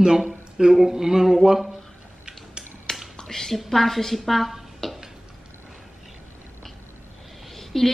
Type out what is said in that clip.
Non. Mais pourquoi? Je sais pas, je sais pas. Il est